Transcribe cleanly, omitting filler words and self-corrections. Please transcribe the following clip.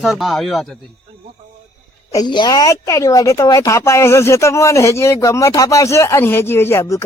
હા, આવી વાત હતી. અલ્યા, તારી વાડે તો ભાઈ થાપા આવ્યો છે ખેતરમાં અને હેજી હેજી ગામમાં થાપા છે અને હેજી હેજી આબુ.